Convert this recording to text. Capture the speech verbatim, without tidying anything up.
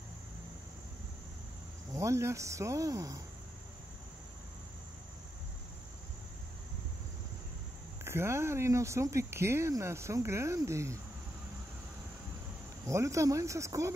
Olha só. Cara, e não são pequenas, são grandes. Olha o tamanho dessas cobras.